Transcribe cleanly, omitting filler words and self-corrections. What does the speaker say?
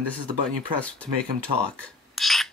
This is the button you press to make him talk.